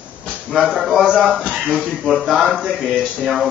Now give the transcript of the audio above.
Un'altra cosa molto importante che ci teniamo.